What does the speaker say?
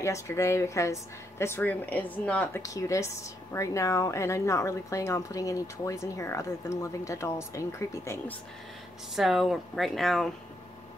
Yesterday because this room is not the cutest right now, and I'm not really planning on putting any toys in here other than Living Dead dolls and creepy things. So right now,